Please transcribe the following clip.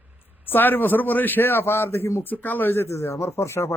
4 বছর পরে সে আপা আর দেখি মুখ চোখ কালো হয়ে যেতেছে, আমার ফর্সা।